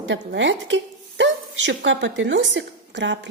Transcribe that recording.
Таблетки та, щоб капати носик, краплі.